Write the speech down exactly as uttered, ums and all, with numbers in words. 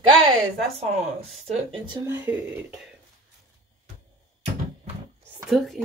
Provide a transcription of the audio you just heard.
Guys, that song stuck into my head. Stuck in.